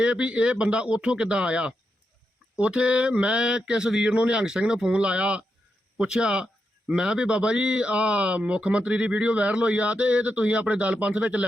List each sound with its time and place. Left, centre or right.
0.0 s a man's voice: right
2.6 s mantra: centre
4.1 s speech: right
7.9 s speech: right